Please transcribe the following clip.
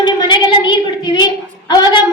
ನಿಮ್ ಮನೆಗೆಲ್ಲ ನೀರ್ ಬಿಡ್ತೀವಿ. ಅವಾಗ.